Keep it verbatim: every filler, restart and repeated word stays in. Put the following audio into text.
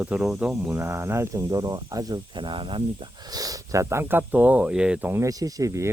들어도 무난할 정도로 아주 편안합니다. 자, 땅값도 예, 동네 씨씨비.